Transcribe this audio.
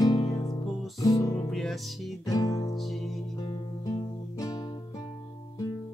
Por sobre a cidade.